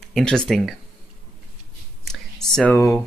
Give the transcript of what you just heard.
Interesting. So.